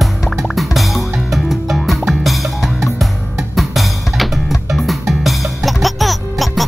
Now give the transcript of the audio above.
(no speech)